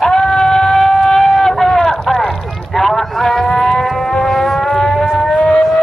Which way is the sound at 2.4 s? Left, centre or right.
Centre.